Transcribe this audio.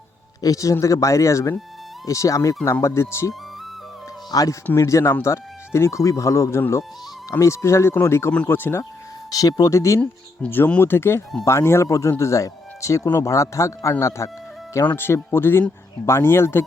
এই স্টেশন থেকে বাইরে আসবেন, এসে আমি এক নাম্বার দিচ্ছি, আরিফ মির্জা নাম তার। তিনি খুবই ভালো একজন লোক। আমি স্পেশালি কোনো রিকমেন্ড করছি না। সে প্রতিদিন জম্মু থেকে বানিহাল পর্যন্ত যায়, সে কোনো ভাড়া থাক আর না থাক, কেননা সে প্রতিদিন বানিহাল থেকে।